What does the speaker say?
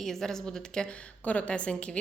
І зараз буде таке коротесеньке.